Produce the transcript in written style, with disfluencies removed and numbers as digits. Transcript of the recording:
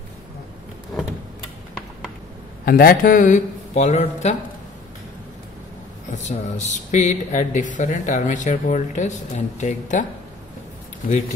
And that way we plot the speed at different armature voltage and take the VT.